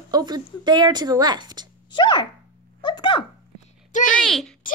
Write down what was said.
Over there to the left. Sure. Let's go. 3,